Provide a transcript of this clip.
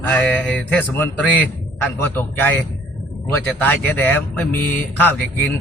ไอ้เทศมนตรีท่านก็ตกใจ กลัวจะตายเจ๊แดไม่มีข้าวจะกิน